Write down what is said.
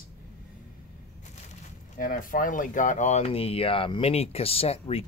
And I finally got on the mini cassette